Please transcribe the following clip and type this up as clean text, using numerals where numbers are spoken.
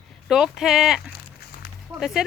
ดกแท้ แต่เสีย